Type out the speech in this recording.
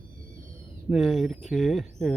네, 이렇게.